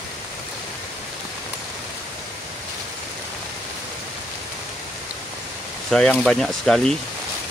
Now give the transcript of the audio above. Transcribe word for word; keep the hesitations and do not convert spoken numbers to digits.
Sayang banyak sekali.